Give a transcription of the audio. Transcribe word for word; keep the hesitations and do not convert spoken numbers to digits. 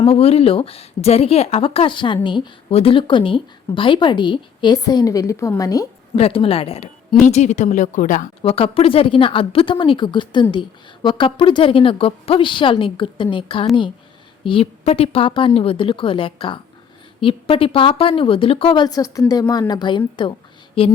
తమ ఊరిలో జరిగే అవకాశాన్ని వదులుకొని భయపడి ఏసయ్యను వెళ్ళిపోమ్మని బ్రతిమలాడారు. నీ జీవితంలో కూడా ఒకప్పుడు జరిగిన అద్భుతము నీకు గుర్తుంది, ఒకప్పుడు జరిగిన గొప్ప విషయాలు నీకు గుర్తున్నాయి. కానీ ఇప్పటి పాపాన్ని వదులుకోలేక, ఇప్పటి పాపాన్ని వదులుకోవాల్సి వస్తుందేమో అన్న భయంతో.